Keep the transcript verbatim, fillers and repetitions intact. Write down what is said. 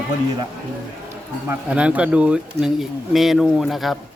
พอดีละ มัด อันนั้นก็ดูหนึ่งอีกเมนูนะครับ